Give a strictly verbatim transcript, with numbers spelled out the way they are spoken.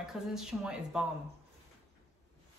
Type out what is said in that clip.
My cousin's chamoy is bomb.